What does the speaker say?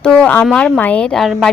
তো আমার মায়ের আর বাড়ি।